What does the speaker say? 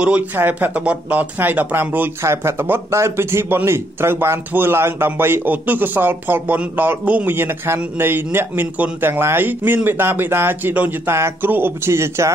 រោចខែភទ្របទដល់ថ្ងៃ15រោចខែភទ្របទ ដែលពិធីបុណ្យនេះត្រូវបានធ្វើឡើងដើម្បីឧទ្ទិសកុសលផលបុណ្យដល់ដួងវិញ្ញាណក្ខន្ធនៃអ្នកមានគុណទាំងឡាយ មានមេដាបិតាជីដូនជីតា គ្រូឧបជ្ឈាយាចា